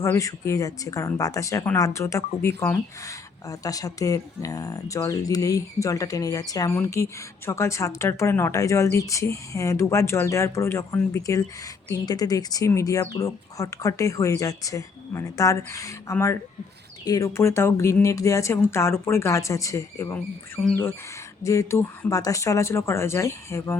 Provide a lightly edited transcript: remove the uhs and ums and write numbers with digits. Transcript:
শুকিয়ে যাচ্ছে, কারণ বাতাসে এখন আর্দ্রতা খুবই কম। তার সাথে জল দিলেই জলটা টেনে যাচ্ছে। এমনকি সকাল 7টার পরে 9টায় জল দিচ্ছি, দুবার জল দেওয়ার পরেও যখন বিকেল 3টেতে দেখছি মিডিয়া পুরো খটখটে হয়ে যাচ্ছে। মানে তার আমার এর ওপরে তাও গ্রিন নেট দেওয়া আছে এবং তার উপরে গাছ আছে এবং সুন্দর যেহেতু বাতাস চলাচল করা যায় এবং।